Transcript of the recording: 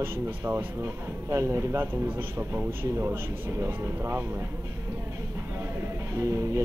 Очень досталось, но реально ребята ни за что получили очень серьезные травмы. И я